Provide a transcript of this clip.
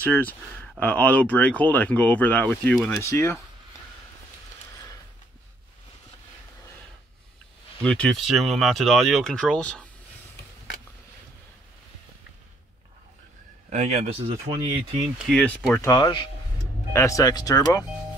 Auto brake hold, I can go over that with you when I see you. Bluetooth steering wheel mounted audio controls. And again, this is a 2018 Kia Sportage SX Turbo.